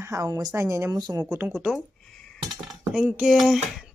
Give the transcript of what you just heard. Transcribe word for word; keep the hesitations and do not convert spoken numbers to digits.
Ang chainani muchungo kutung kutung. Hinkhe.